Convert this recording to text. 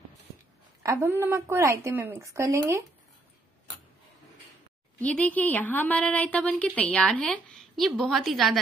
अब हम नमक को रायते में मिक्स कर लेंगे। ये देखिए, यहाँ हमारा रायता बनके तैयार है। ये बहुत ही ज़्यादा